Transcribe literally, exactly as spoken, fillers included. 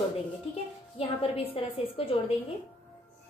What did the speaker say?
जोड़ देंगे, ठीक है। यहाँ पर भी इस तरह से इसको जोड़ देंगे।